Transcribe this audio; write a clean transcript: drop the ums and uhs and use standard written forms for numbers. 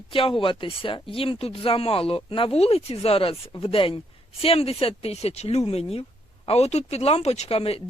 Підтягуватися, їм тут замало. На вулиці зараз в день 70 тисяч люменів, а отут під лампочками.